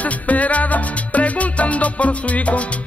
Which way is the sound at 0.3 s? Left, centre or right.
Left.